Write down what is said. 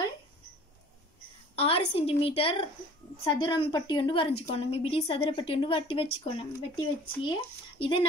6 centimetre சதுரம் பட்டி ஒன்று வரைஞ்சிக்கணும். இப்படி சதுரப்பட்டி ஒன்று வெட்டி வச்சுக்கணும். வெட்டி வச்சு இதை.